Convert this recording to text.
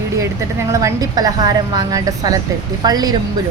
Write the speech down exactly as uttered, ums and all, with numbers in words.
Video എടുത്തിട്ട് ഞങ്ങൾ വണ്ടി പലഹാരം വാങ്ങേണ്ട സ്ഥലത്തെത്തി, പള്ളിരുമ്പിലും.